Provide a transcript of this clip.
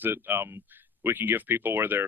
That we can give people where they're